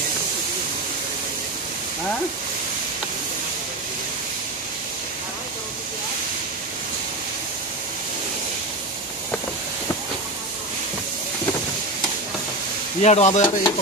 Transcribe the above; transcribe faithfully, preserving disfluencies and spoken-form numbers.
हाँ ये हटवा दो यार, ये।